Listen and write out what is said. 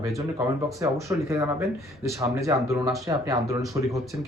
এই জন্য কমেন্ট বক্সে অবশ্যই লিখে জানাবেন যে সামনে যে আন্দোলন আসছে আপনি আন্দোলনে শরিক হচ্ছেন।